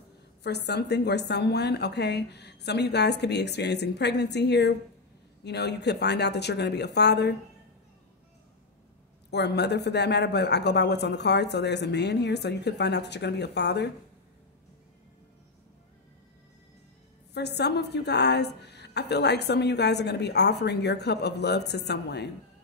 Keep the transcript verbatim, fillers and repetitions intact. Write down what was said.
for something or someone, okay? Some of you guys could be experiencing pregnancy here. You know, you could find out that you're gonna be a father or a mother for that matter, but I go by what's on the card. So there's a man here. So you could find out that you're gonna be a father. For some of you guys, I feel like some of you guys are gonna be offering your cup of love to someone.